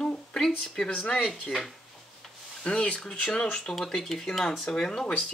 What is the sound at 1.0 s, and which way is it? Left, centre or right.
Speech, left.